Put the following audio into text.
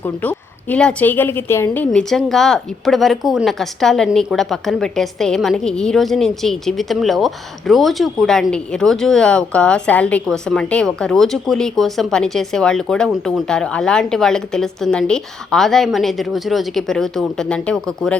కుంటూ ఇలా చేయగలిగితే అండి, నిజంగా ఇప్పటి వరకు ఉన్న కష్టాలన్నీ కూడా పక్కన పెట్టేస్తే మనకి ఈ రోజు నుంచి జీవితంలో రోజు కూడా అండి, రోజు ఒక శాలరీ కోసం అంటే ఒక రోజు కూలీ కోసం పనిచేసే వాళ్ళు కూడా ఉంటూ ఉంటారు. అలాంటి వాళ్ళకి తెలుస్తుందండి ఆదాయం అనేది రోజు రోజుకి పెరుగుతూ ఉంటుందంటే ఒక కూర.